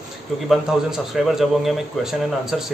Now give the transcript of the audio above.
क्योंकि 1000 सब्सक्राइबर जब होंगे हम एक question and answer.